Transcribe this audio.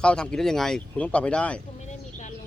เข้าทำกินได้ยังไง คุณต้องตอบให้ได้ คุณไม่ได้มีการลง